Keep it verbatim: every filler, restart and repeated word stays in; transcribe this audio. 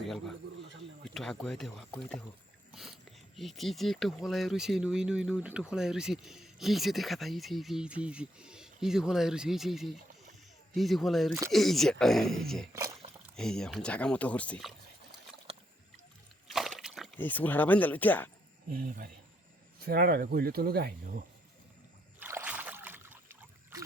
গেলবা একটু আগুয়াই দেহ, আগুয়াই দেহ। এই যে যে একটা ফলায় রয়েছে, ইনো ইনো ইনো একটা ফলায় রয়েছে। এই যে দেখা যায়, এই যে এই যে এই যে এই যে এই যে ফলায় রয়েছে, এই যে এই যে এই যে ফলায় রয়েছে, এই যে এই যে এই যে এখন জায়গা মতো করছে। এই সুর হারা বান্ধাল ওইটা। এবারে সেরাটা কইলে তো লোক আইলো।